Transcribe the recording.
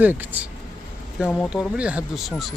Sect فيها موتور مليح 200.